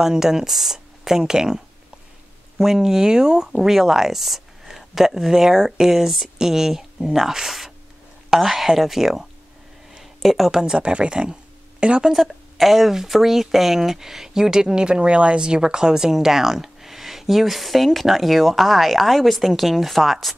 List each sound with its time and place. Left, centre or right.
0.0 s speech: centre
2.6 s speech: centre
3.5 s speech: centre
10.2 s speech: centre
10.5 s speech: right
10.8 s speech: right
12.1 s a woman's voice: centre; by 14.9 s right
14.9 s speech: right
15.4 s speech: right; by 20.3 s centre